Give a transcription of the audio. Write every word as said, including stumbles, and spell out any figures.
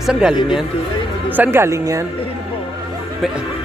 Saan galing yan? Saan galing yan? Pe-